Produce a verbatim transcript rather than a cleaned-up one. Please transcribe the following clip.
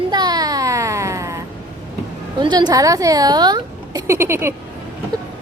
간다. 운전 잘하세요.